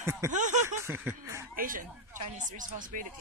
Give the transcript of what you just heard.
Asian Chinese responsibility.